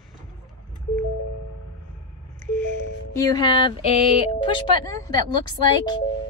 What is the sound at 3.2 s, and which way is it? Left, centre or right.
Speech, centre.